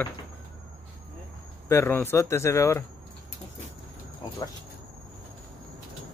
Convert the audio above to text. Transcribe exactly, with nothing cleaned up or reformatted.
Perronzote se ve ahora. Con flash.